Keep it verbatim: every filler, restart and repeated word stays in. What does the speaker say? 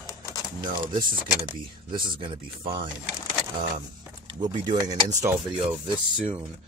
No, this is gonna be, this is gonna be fine. Um, we'll be doing an install video of this soon.